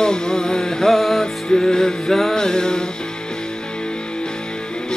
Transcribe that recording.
My heart's desire.